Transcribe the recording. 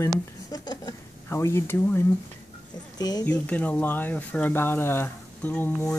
How are you doing? You've been alive for about a little more